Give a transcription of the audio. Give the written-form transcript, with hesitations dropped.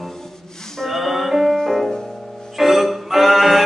Done took my